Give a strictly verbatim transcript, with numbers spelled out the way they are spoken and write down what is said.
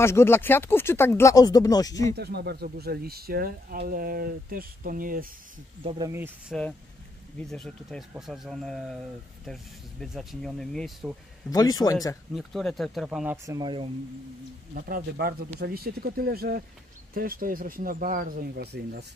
Masz go dla kwiatków, czy tak dla ozdobności? No, też ma bardzo duże liście, ale też to nie jest dobre miejsce. Widzę, że tutaj jest posadzone też w zbyt zacienionym miejscu. Woli niektóre, słońce. Niektóre te trapanaksy mają naprawdę bardzo duże liście, tylko tyle, że też to jest roślina bardzo inwazyjna.